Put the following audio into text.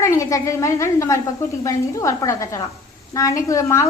நீங்கள் தட்டுறது மாதிரி இருந்தாலும் இந்த மாதிரி பக்குவத்துக்கு பிணைஞ்சிக்கிட்டு ஒரப்படை தட்டலாம். நான் அன்றைக்கி மாவு.